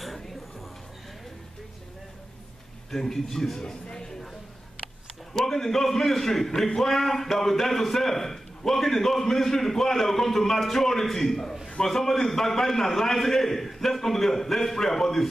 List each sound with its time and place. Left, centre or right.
2.9 s a man's voice: centre
3.5 s a sound: left
5.3 s a man's voice: centre